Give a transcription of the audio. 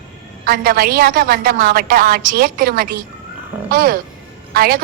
அந்த வழியாக வந்த மாவட்ட ஆட்சியர் திருமதி. அழகு.